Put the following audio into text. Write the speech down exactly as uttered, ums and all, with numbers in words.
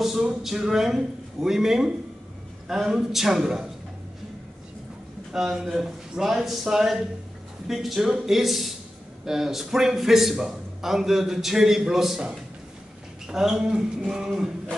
Also children, women, and Chandra. And uh, right side picture is uh, Spring Festival under the cherry blossom. And mm,